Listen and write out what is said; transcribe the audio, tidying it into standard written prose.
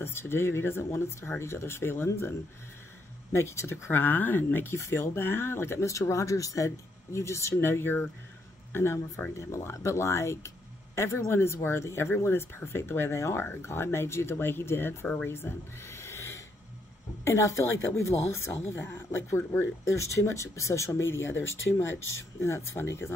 Us to do. He doesn't want us to hurt each other's feelings and make each other cry and make you feel bad. Like that Mr. Rogers said, you just should know you're, I know I'm referring to him a lot, but like everyone is worthy. Everyone is perfect the way they are. God made you the way he did for a reason. And I feel like that we've lost all of that. Like there's too much social media. There's too much, and that's funny because